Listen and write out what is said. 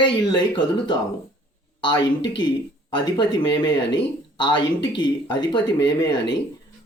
ఇల్లై కదులుతాము. ఆ ఇంటికి అధిపతి మేమే అని, ఆ ఇంటికి అధిపతి మేమే అని.